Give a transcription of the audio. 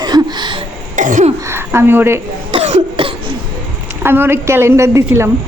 আমি ওরে ক্যালেন্ডার দিছিলাম।